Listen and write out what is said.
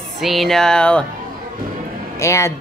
Casino. And